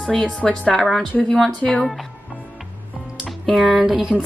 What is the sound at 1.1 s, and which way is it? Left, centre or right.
Speech, left.